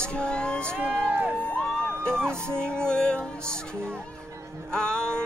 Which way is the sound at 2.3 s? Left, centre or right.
Right.